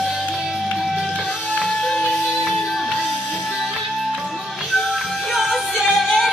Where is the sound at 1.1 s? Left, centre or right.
Centre.